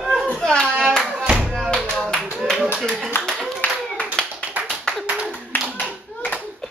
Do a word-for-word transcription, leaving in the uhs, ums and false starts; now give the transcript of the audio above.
Ah,